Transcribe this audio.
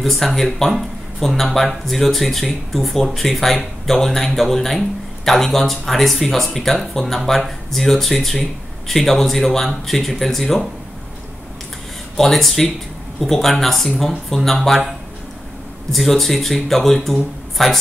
Hindustan Help Point, phone number 03324359999। Tollygunge RSV hospital, phone number 03330013000। College Street Upakar nursing home, phone number 03322।